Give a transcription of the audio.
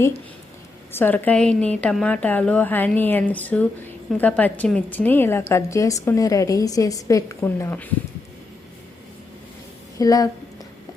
సొరకాయని, టమాటాలు, ఆనియన్స్ ఇంకా పచ్చిమిర్చిని ఇలా కట్ చేసుకుని రెడీ చేసి పెట్టుకున్నాం. ఇలా.